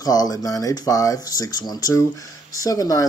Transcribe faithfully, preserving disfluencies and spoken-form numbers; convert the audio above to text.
Call at nine eight five, six one two, seven nine.